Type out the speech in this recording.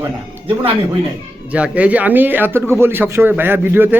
না, যেমন আমি হই নাই। যাক, এই যে আমি এতটুকু বলি সবসময় ভাইয়া ভিডিওতে।